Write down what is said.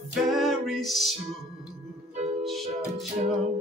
Very soon. Ciao, ciao.